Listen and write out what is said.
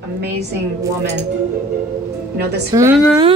Amazing woman. You know, this fantasy.